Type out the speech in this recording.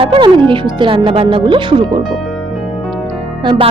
তারপর আমি ধীরে সুস্থে রান্না বান্নাগুলো শুরু করব।